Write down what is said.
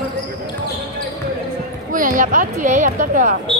換人入啊，自己入得㗎。